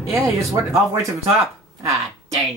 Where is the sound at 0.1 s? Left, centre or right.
Right.